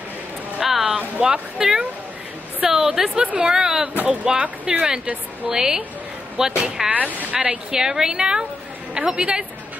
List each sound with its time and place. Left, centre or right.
0.6 s a sound: centre
0.9 s speech: centre
4.1 s speech: right
7.1 s speech: right
7.3 s speech: centre